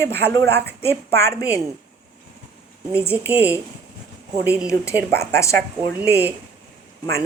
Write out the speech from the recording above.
ভালো রাখতে পারবেন। নিজেকে হরির লুঠের বাতাসা করলে মানুষ।